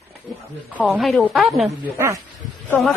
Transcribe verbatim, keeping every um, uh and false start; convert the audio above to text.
ของให้ดูแป๊บหนึ่งอ่ะ ส่งมา